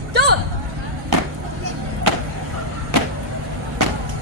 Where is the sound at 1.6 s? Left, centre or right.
Right.